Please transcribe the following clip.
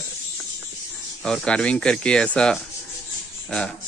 और कार्विंग करके ऐसा।